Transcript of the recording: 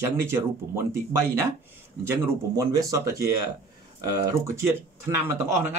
ចឹងនេះជារូបមន្តទី3ណា។ អញ្ចឹងរូបមន្តវាសុទ្ធតែជារុក្ខជាតិថ្នាំទាំងអស់ហ្នឹង។